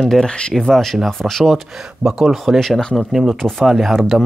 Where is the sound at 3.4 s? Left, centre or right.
Right.